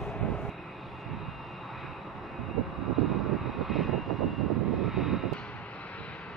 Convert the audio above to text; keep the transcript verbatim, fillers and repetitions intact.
(no speech)